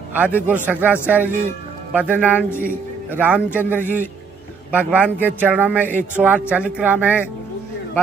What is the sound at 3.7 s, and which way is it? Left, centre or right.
Speech, centre.